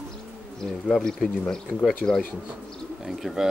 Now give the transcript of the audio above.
Yeah, lovely pigeon, mate. Congratulations. Thank you very